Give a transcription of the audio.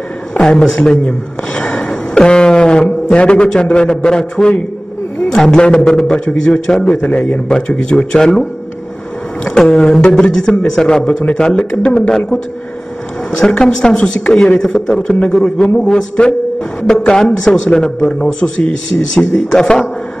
አይመስለኝም። ኢህአዴጎች አንድ ላይ ነበራችሁ ወይ? አንድ ላይ የነበርንባቸው ጊዜዎች አሉ፣ የተለያየንባቸው ጊዜዎች አሉ። እንደ ድርጅትም የሰራበት ሁኔታ አለ። ቅድም እንዳልኩት circumstance ኡ ሲቀየር የተፈጠሩትን ነገሮች በሙሉ ወስደን በቃ አንድ ሰው ስለነበር ነው እሱ ሲጠፋ።